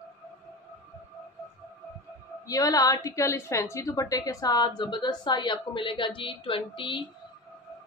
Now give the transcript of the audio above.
ये वाला आर्टिकल इस फैंसी दुपट्टे के साथ ज़बरदस्त सा, ये आपको मिलेगा जी 20।